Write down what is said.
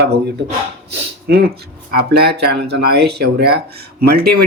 भाऊ यूट्यूब. आपल्या चॅनलचं नाव आहे शौर्या मल्टीमीडिया.